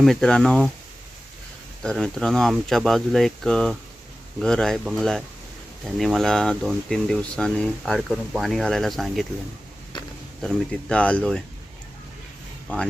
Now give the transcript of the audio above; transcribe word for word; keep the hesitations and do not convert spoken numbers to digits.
मित्रांनो, तर मित्रांनो, आमच्या बाजूला एक अ, घर आहे, बंगला आहे. त्यांनी मला दोन तीन दिवसांनी आड करून पाणी घालायला सांगितलं, तर मी तिथं आलो आहे. पाणी.